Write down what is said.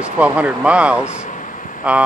1,200 miles.